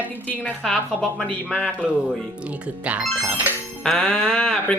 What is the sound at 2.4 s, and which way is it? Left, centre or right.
Speech, centre.